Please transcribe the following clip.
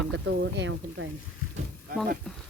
กระตูแอวขึ้นไป มอง